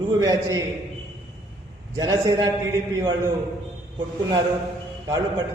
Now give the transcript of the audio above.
Batch Janasena TDP వాళ్ళు కొట్టుకున్నారు, కాళ్ళు పట్టు.